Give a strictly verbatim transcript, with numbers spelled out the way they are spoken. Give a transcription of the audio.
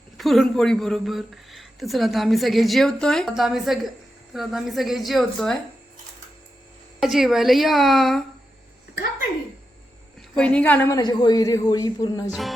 पुरणपोळी बरोबर. तर चला, आता आम्ही सगळे जेवतोय. आता आम्ही सगळे तर आता आम्ही सगळे जेवतोय. जेवायला या. वहिनी गाणं म्हणायचे, होळी रे होळी पूर्णाची.